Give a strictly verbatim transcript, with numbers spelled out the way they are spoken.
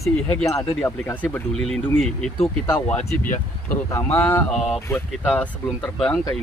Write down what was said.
E H E C yang ada di aplikasi Peduli Lindungi. Itu kita wajib ya, terutama uh, buat kita sebelum terbang ke